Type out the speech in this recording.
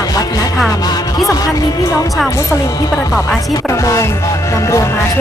วัฒนธรรม ที่สำคัญมีพี่น้องชาวมุสลิมที่ประกอบอาชีพประมงนำเรือมาช่วย